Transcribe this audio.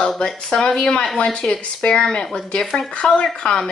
But some of you might want to experiment with different color combinations.